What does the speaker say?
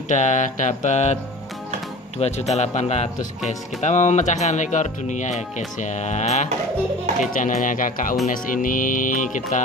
Udah dapat 2.800.000 guys. Kita mau memecahkan rekor dunia ya guys ya. Di channelnya Kakak Unes ini kita